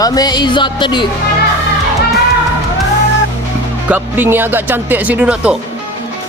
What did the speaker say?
Ame Izzat tadi. Coupling yang agak cantik si duduk tu.